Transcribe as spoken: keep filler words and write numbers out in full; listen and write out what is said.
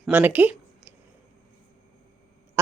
మనకి.